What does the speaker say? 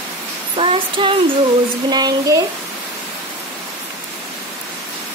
First हम रोज बनाएंगे।